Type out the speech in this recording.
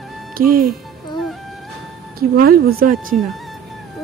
কি কি বল, বুঝতে পারছি না।